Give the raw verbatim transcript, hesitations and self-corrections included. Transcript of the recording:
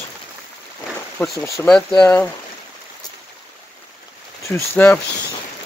Put some cement down. Two steps.